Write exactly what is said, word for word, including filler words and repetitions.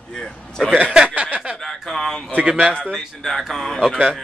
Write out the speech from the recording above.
Yeah. Okay. Ticketmaster dot com. Ticketmaster? Uh, Live Nation dot com. Okay. You know.